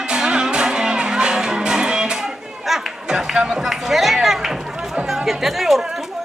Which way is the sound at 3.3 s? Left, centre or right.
Centre.